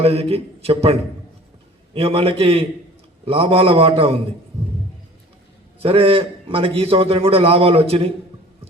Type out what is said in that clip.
కాలేజీకి చెప్పండి. ఇక మనకి లాభాల వాటా ఉంది. సరే, మనకి ఈ సంవత్సరం కూడా లాభాలు వచ్చినాయి.